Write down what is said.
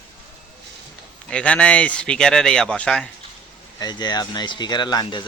এখানে স্পিকারের ইয়া বসায়, এই যে আপনার স্পিকারের লাইন দিয়ে।